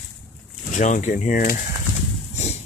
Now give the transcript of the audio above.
Junk in here.